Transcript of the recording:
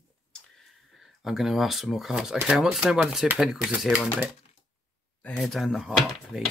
I'm going to ask for more cards. Okay, I want to know why the Two of Pentacles is here on the head and the heart, please.